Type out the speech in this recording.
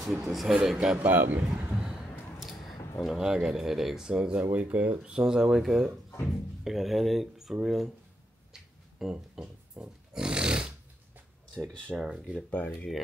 Get this headache up out me. I don't know how I got a headache. As soon as I wake up, I got a headache, for real. Take a shower, get up out of here.